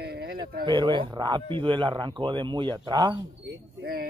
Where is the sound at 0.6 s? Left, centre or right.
Centre.